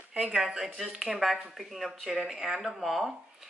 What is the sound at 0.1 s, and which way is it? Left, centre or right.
Speech, centre.